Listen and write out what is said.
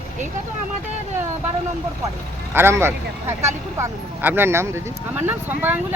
এইটা তো আমাদের 12 নম্বর পড়ে। আরামবাগ। হ্যাঁ, কালীপুর 12 নম্বর। আপনার নাম দিদি? আমার নাম শম্পা গাঙ্গুলি।